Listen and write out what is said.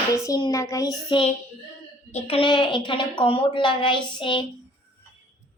Basin লাগাইছে, এখানে এখানে কমোড লাগাইছে।